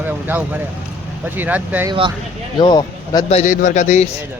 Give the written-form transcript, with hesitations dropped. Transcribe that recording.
હવે હું જાઉં ઘરે. પછી રાજભાઈ આવ્યા. જો રાજભાઈ, જય દ્વારકાધીશ.